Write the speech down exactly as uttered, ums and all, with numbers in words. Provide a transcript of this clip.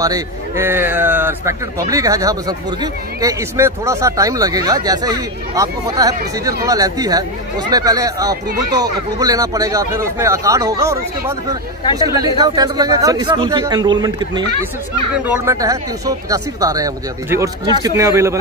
हमारे respected public है जहाँ बसंतपुर की, कि इसमें थोड़ा सा टाइम लगेगा। जैसे ही आपको पता है प्रोसीजर थोड़ा लेंथी है, उसमें पहले अप्रूवल तो अप्रूवल लेना पड़ेगा, फिर उसमें अकार्ड होगा और उसके बाद फिर उसकी बिल्डिंग का टेंडर लगेगा। सर, स्कूल की एनरोलमेंट कितनी है? इस स्कूल की एनरोलमेंट है तीन सौ पचासी बता रहे हैं मुझे अभी। जी, और स्कूल कितने अवेलेबल?